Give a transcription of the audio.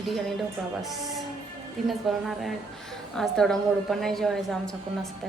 आणि ढोकळा, बस तीनच बनवणार आहे आज. तेवढा मूड पण नाही जेवायचा आमचा कोणाचा.